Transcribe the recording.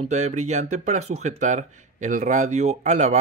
Punta de brillante para sujetar el radio a la base.